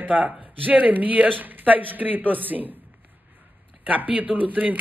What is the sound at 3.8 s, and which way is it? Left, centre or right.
Speech, right.